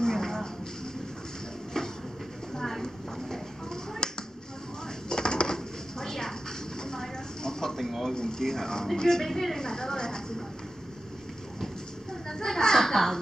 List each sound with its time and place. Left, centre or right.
0.0 s music: centre
2.8 s a sound: centre
4.0 s finger snapping: left
5.1 s dishes: left
5.9 s a sound: centre
8.1 s a woman's voice: left
9.2 s a woman's voice: centre
9.6 s a sound: centre
12.1 s children playing: centre